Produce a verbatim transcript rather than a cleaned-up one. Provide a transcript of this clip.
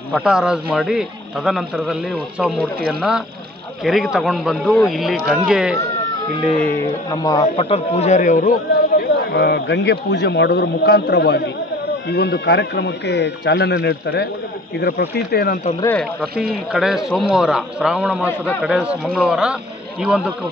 ಪಟ ಹರಾಜು ಮಾಡಿ ತದನಂತರದಲ್ಲಿ ಉತ್ಸವ ಮೂರ್ತಿಯನ್ನು ಕೆರೆಗೆ ತಗೊಂಡು ಬಂದು ಇಲ್ಲಿ ಗಂಗೆ, ಇಲ್ಲಿ ನಮ್ಮ ಪಟ್ಟದ ಪೂಜಾರಿಯವರು ಗಂಗೆ ಪೂಜೆ ಮಾಡೋದ್ರ ಮುಖಾಂತರವಾಗಿ ಈ ಒಂದು ಕಾರ್ಯಕ್ರಮಕ್ಕೆ ಚಾಲನೆ ನೀಡ್ತಾರೆ. ಇದರ ಪ್ರತೀತಿ ಏನಂತಂದರೆ, ಪ್ರತಿ ಕಡೆ ಸೋಮವಾರ, ಶ್ರಾವಣ ಮಾಸದ ಕಡೆ ಮಂಗಳವಾರ ಈ ಒಂದು.